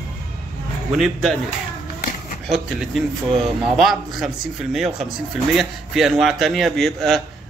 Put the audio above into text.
ونبدأ نلحم. نحط الاتنين مع بعض 50% و50%. في أنواع تانية بيبقى.